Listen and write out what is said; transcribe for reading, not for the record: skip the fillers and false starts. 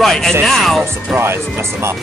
Right, and now... Surprise, mess them up.